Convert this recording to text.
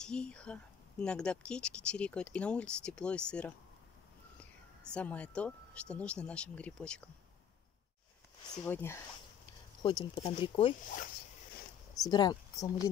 Тихо. Иногда птички чирикают, и на улице тепло и сыро. Самое то, что нужно нашим грибочкам. Сегодня ходим понад рекой, собираем фламулину.